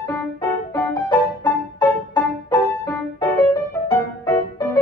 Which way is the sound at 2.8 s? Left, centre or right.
Centre.